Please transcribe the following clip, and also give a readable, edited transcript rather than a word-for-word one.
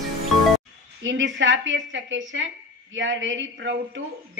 In this happiest occasion, we are very proud to